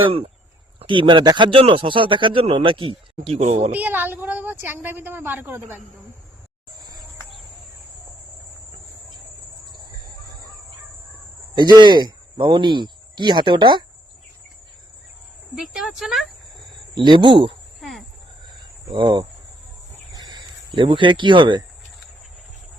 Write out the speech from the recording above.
কি মানে দেখার জন্য, শশা দেখার জন্য না কি কি করবো বলো? দিয়ে লাল করে দেবো, চ্যাংড়ামি তোমার বার করে দেবো একদম। এই যে মামনি, কি হাতে ওটা? দেখতে পাচ্ছ না? লেবু? হ্যাঁ। ও, লেবু খেয়ে কি হবে?